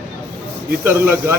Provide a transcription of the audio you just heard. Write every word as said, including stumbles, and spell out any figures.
ఇతరులకు కానీ.